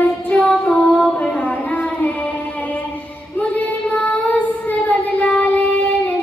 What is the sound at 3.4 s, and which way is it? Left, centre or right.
Child singing, centre.